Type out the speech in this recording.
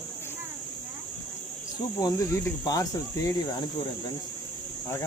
Soup வந்து வீட்டுக்கு parcel தேடி அனுப்பி விட்றேன் ஃப்ரெண்ட்ஸ்.